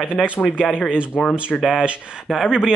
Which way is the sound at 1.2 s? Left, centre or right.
Centre.